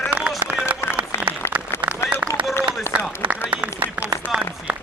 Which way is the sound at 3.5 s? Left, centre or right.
Right.